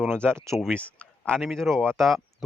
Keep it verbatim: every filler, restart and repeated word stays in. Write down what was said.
दोन हजार चोवीस. आणि मित्र, आता.